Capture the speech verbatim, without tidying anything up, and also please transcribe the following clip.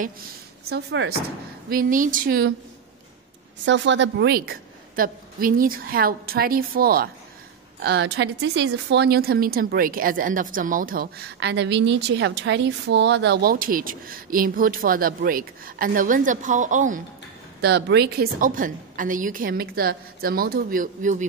So first, we need to, so for the brake, the we need to have twenty-four. Uh, twenty, this is four newton meter brake at the end of the motor, and we need to have twenty-four the voltage input for the brake. And when the power on, the brake is open, and you can make the, the motor will, will be.